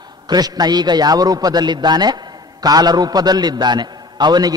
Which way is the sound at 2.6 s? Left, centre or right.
Right.